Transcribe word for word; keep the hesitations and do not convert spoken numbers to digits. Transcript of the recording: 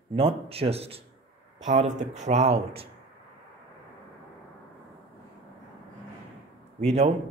Not just part of the crowd. We don't.